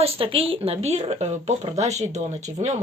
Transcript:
Ось такий набір по продажі донатів. В ньому